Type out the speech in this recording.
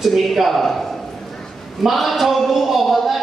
To meet God. Ma Tovu.